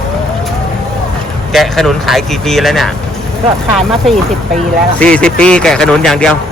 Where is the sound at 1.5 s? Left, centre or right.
Centre.